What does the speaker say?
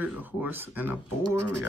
A horse and a boar. We got